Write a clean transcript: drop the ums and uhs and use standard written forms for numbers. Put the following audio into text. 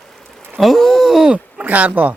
โอ้ มันขาดบ่